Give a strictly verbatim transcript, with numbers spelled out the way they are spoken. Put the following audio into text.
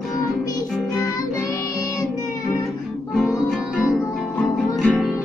Пісня лине.